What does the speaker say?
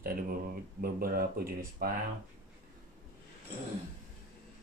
Kita ada beberapa jenis pile.